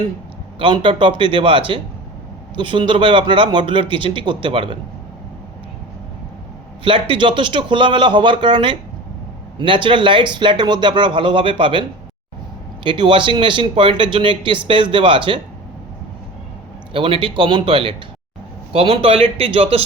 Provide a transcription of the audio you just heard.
Counter টপটি দেওয়া আছে। খুব সুন্দরভাবে আপনারা মডুলার কিচেনটি করতে পারবেন। ফ্ল্যাটটি যথেষ্ট খোলামেলা হওয়ার কারণে ন্যাচারাল লাইটস ফ্ল্যাটের মধ্যে আপনারা ভালোভাবে পাবেন। এটি ওয়াশিং মেশিন পয়েন্টের জন্য একটি স্পেস দেওয়া আছে এবং এটি common toilet. Common টয়লেটটি যথেষ্ট।